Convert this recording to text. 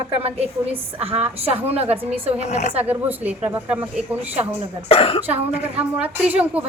क्रमांक 19 हा शाहूनगर. मी हेमलता सागर भोसले, प्रभाग क्रमांक 19 शाहूनगर. शाहूनगर हा मुळात त्रिशंकू.